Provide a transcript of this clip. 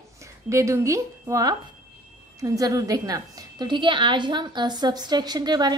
दे दूंगी, वो आप ज़रूर देखना। तो ठीक है, आज हम सब्सट्रैक्शन के बारे